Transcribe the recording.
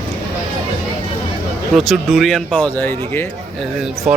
প্রচুর ডুরিয়ান পাওয়া যায় এদিকে। ফল।